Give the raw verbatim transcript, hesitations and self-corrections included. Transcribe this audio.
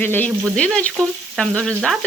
Біля їх будиночку, там дуже затишно.